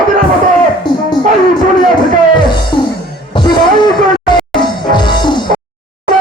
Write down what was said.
মতো এই দুনিয়া থেকে বিদায় করে।